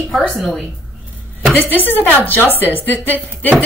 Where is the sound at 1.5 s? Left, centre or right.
Left.